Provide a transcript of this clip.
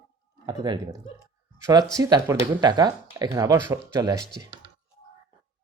হাতে তালি দিবে। সরাচ্ছি, তারপর দেখুন টাকা এখানে আবার চলে আসছে।